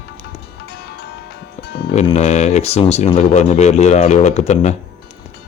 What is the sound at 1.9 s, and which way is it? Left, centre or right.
Speech, left.